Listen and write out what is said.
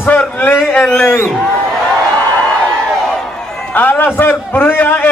Sortu lei e lei. Ala sortu bruya.